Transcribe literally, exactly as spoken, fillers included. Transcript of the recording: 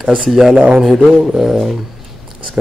ቀስ እያለ አሁን ሄዶ እስከ